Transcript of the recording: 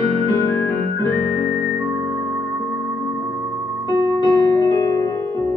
(no speech)